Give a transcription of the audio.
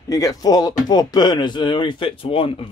You get four burners and it only fits one.